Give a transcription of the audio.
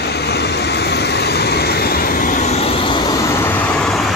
(no speech)